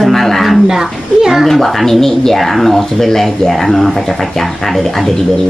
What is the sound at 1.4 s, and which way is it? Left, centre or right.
Speech, centre.